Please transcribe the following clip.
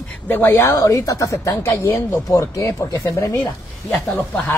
De guayaba ahorita hasta se están cayendo. ¿Por qué? Porque sembré, mira, y hasta los pajaritos.